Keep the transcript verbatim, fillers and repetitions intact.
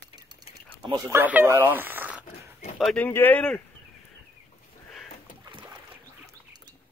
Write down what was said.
I must have dropped it right on him. Fucking gator.